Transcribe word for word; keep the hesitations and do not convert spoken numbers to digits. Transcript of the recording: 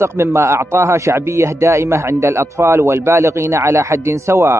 مما أعطاها شعبية دائمة عند الأطفال والبالغين على حد سواء.